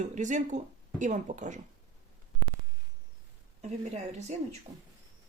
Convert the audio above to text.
Резинку і вам покажу. Виміряю резиночку.